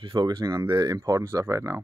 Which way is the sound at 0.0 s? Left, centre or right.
Right.